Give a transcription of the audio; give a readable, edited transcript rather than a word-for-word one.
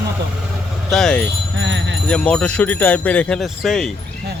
মতো। তাই? হ্যাঁ হ্যাঁ হ্যাঁ। যে মটরশুঁটি টাইপের এখানে সেই। হ্যাঁ।